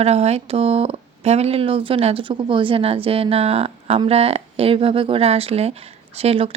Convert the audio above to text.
করা হয়। তো ফ্যামিলির লোকজন এতটুকু বোঝে না যে না, আমরা এইভাবে করে আসলে সেই লোকটা।